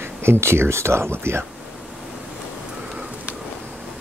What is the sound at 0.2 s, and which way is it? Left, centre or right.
Speech, right.